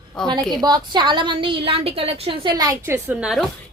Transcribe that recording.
మనకి బాక్స్ చాలా మంది ఇలాంటి కలెక్షన్స్ లైక్ చేస్తున్నారు.